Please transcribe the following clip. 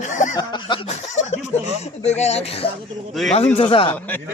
মাসুম চাচা।